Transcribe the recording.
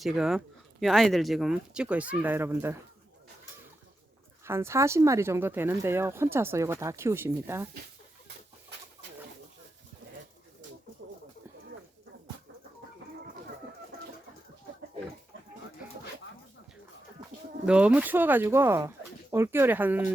지금 이 아이들 지금 찍고 있습니다, 여러분들. 한 40마리 정도 되는데요. 혼자서 이거 다 키우십니다. 너무 추워가지고 올겨울에 한